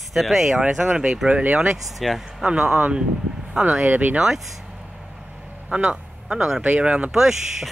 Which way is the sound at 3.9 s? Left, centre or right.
Right.